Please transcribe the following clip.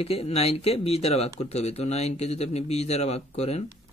9কে 20 দ্বারা ভাগ করতে হবে। তো 9কে যদি আপনি 20 দ্বারা ভাগ করেন।